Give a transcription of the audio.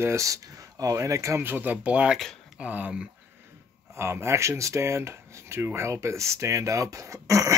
This. Oh, and it comes with a black action stand to help it stand up.